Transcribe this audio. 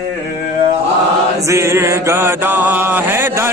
हाजिर गदा है।